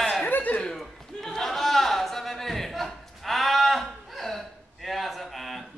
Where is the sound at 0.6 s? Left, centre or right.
Centre.